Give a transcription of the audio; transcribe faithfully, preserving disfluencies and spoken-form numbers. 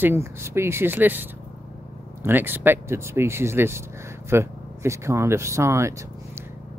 Species list, an expected species list for this kind of site.